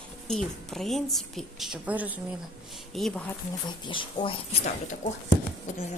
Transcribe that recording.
І, в принципі, щоб ви розуміли, її багато не вип'єш. Ой, поставлю таку. Буду.